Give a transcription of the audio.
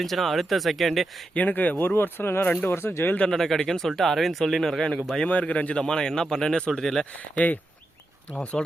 இருந்துச்சுன்னா அடுத்த செகண்டு எனக்கு ஒரு வருஷம் இல்லைன்னா 2 வருஷம் ஜெயில் தண்டனை கிடைக்கும்னு சொல்லிட்டு அரவிந்த் சொல்லின்னு இருக்கேன். எனக்கு பயமாக இருக்குது ரஞ்சிதம்மா, நான் என்ன பண்ணுறேன்னே சொல்லிட்டு தெரியல. ஏய் அவன் சொல்கிற.